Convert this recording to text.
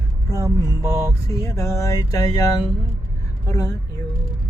พร่ำบอกเสียดายใจยัง รักอยู่